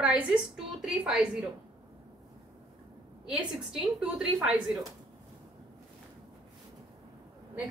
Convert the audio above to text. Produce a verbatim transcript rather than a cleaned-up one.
Price is two three five zero. A sixteen two three five zero.